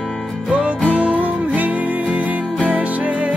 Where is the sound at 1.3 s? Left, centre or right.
Right.